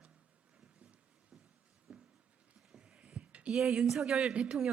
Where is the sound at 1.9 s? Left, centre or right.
Centre.